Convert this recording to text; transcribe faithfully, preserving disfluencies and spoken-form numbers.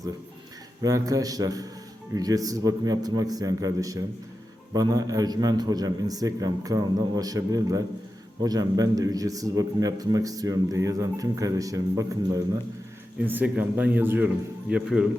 Ve arkadaşlar, ücretsiz bakım yaptırmak isteyen kardeşlerim bana Ercüment Hocam Instagram kanalından ulaşabilirler. Hocam ben de ücretsiz bakım yaptırmak istiyorum diye yazan tüm kardeşlerim bakımlarını Instagram'dan yazıyorum, yapıyorum.